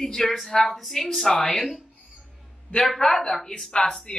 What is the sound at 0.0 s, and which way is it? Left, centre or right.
A woman's voice, centre.